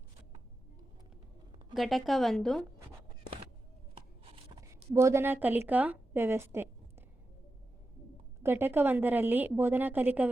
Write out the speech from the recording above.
ಘಟಕ 1, ಬೋಧನಾ ಕಲಿಕಾ ವ್ಯವಸ್ಥೆ. ಘಟಕ 1ರಲ್ಲಿ ಬೋಧನಾ ಕಲಿಕಾ.